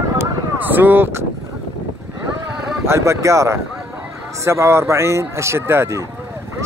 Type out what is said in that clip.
سوق البقارة 47 الشدادي.